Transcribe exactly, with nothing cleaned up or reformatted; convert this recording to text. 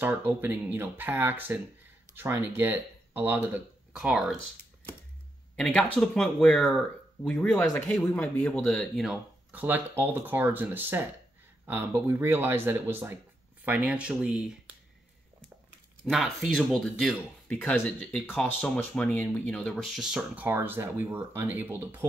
Start opening, you know, packs and trying to get a lot of the cards. And it got to the point where we realized, like, hey, we might be able to, you know, collect all the cards in the set. Um, but we realized that it was like financially not feasible to do because it, it cost so much money, and we, you know, there was just certain cards that we were unable to pull.